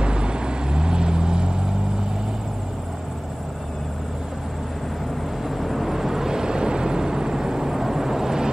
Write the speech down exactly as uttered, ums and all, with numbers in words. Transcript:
(no speech)